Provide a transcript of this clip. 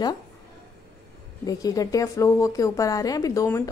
देखिए गट्टियाँ फ्लो होके ऊपर आ रहे हैं। अभी 2 मिनट।